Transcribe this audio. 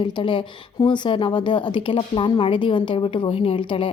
ಹೇಳ್ತಾಳೆ, ಹ್ಞೂ ಸರ್, ನಾವು ಅದಕ್ಕೆಲ್ಲ ಪ್ಲ್ಯಾನ್ ಮಾಡಿದ್ದೀವಿ ಅಂತ ಹೇಳ್ಬಿಟ್ಟು ರೋಹಿಣಿ ಹೇಳ್ತಾಳೆ.